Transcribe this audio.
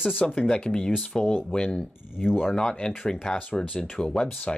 This is something that can be useful when you are not entering passwords into a website.